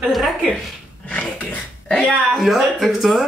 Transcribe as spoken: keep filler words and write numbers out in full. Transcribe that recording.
Een rekker. Rekker. Echt? Ja, Ja, echt waar?